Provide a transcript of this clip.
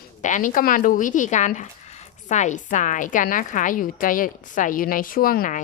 แต่อันนี้ก็มาดูวิธีการ ใส่สายกันนะคะ อยู่จะใส่อยู่ในช่วงไหน